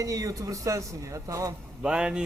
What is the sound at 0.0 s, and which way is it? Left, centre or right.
Speech, right.